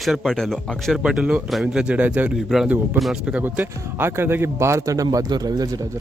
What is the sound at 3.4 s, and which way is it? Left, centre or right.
Speech, right.